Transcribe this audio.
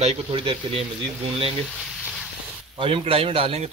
कढ़ाई को थोड़ी देर के लिए मज़ीद भून लेंगे। अभी हम कढ़ाई में डालेंगे।